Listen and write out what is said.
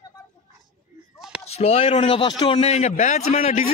Slower ஒண்ணுங்க first ஒன்னு. இங்க பேட்ஸ்மேனை.